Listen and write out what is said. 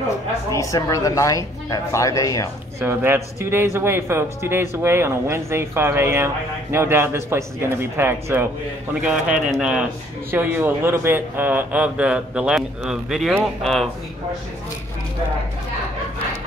December the 9th at 5 a.m. So that's 2 days away, folks. 2 days away on a Wednesday, 5 a.m. No doubt this place is going to be packed. So let me go ahead and show you a little bit of the last video of.